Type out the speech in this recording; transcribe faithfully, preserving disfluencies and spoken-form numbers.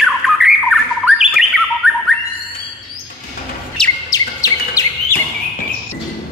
(no speech)